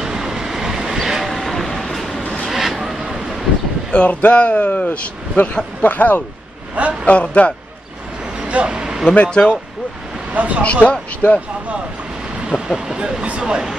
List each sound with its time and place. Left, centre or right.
0.0 s vehicle: centre
1.0 s boat: centre
1.3 s a sound: centre
2.4 s vehicle: centre
3.9 s speech: left
6.7 s vehicle: right
7.1 s speech: left
8.4 s vehicle: right
9.1 s speech: left
10.3 s speech: right
10.6 s speech: left
12.4 s speech: centre
13.0 s speech: right